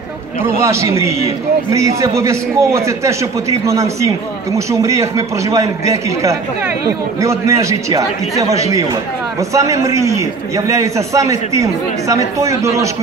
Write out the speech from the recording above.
Про ваші мрії. Мрії – це обов'язково, це те, що потрібно нам всім, тому що в мріях ми проживаємо декілька, не одне життя, і це важливо. Бо саме мрії являються саме тим, саме тою дорожкою.